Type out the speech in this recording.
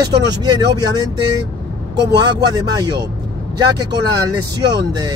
Esto nos viene obviamente como agua de mayo, ya que con la lesión de